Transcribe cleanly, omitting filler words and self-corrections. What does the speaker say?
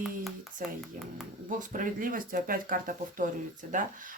цей блок справедливості, опять карта повторюється, да?